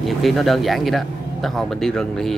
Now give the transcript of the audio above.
Nhiều khi nó đơn giản vậy đó, tới hồi mình đi rừng thì.